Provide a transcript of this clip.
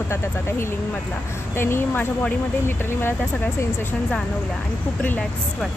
होता त्याचा त्या हिलिंगमधला. त्यांनी माझ्या बॉडीमध्ये लिटरली मला त्या सगळ्या सेन्सेशन जाणवल्या आणि खूप रिलॅक्स वाटलं.